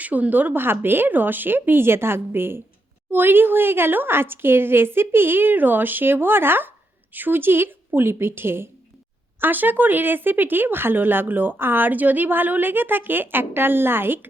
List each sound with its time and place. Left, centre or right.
0.0 s speech: centre